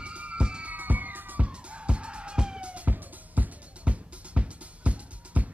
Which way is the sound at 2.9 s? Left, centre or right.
Right.